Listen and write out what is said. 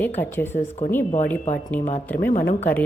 Cut చేసేసుకొని body పార్ట్ని మాత్రమే మనం కర్రీ.